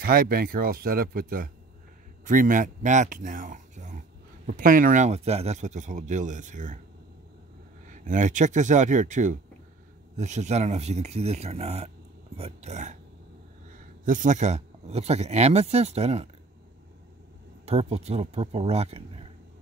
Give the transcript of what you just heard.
High bank here all set up with the DreaMat mat now. So we're playing around with that. That's what this whole deal is here. And I checked this out here too. This is, I don't know if you can see this or not, but this is like a, looks like an amethyst. I don't, purple, little purple rock in there.